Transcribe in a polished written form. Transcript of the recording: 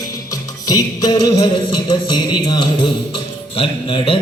ಸಿದ್ಧರು ಹರಸಿದ ಸಿರಿನಾಡು Kannada.